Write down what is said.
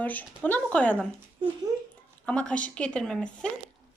Buna mı koyalım? Ama kaşık getirmemişsin.